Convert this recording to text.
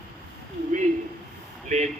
ผู้วิ่งเลน